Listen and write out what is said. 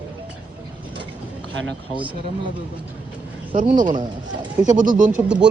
खाना खाऊ. सर, नको ना, त्याच्याबद्दल दोन शब्द बोल.